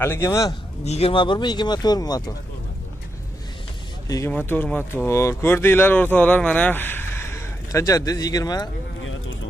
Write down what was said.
Haligimi 21mi, 24mi motor? 24 motor. Ko'rdinglar, o'rtoqlar, mana qancha dedingiz? 20.